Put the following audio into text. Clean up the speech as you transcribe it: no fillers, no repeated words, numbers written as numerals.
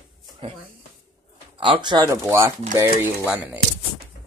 I'll try the blackberry lemonade.